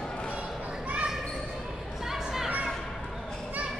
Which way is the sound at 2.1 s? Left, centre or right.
Centre.